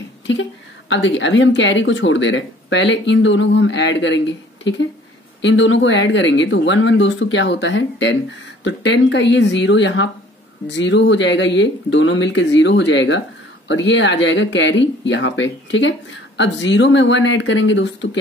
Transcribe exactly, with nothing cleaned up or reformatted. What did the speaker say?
ठीक है। अब देखिए अभी हम कैरी को छोड़ दे रहे हैं, पहले इन दोनों को हम ऐड करेंगे, ठीक है। इन दोनों को ऐड करेंगे तो वन वन दोस्तों क्या होता है टेन, तो टेन का ये जीरो यहाँ जीरो हो जाएगा, ये दोनों मिलके जीरो हो जाएगा और ये आ जाएगा कैरी यहाँ पे, ठीक है। अब जीरो में वन ऐड करेंगे दोस्तों तो क्या।